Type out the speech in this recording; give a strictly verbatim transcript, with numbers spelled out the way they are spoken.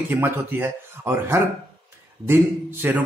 कीमत होती है और हर दिन शेयरों।